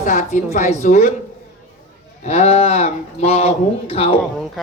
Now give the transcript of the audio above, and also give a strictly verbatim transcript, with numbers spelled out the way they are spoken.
ศาสตร์ศิลป์ฝ่ายศูนย์ เออหมอหุงเขา หุงข้าว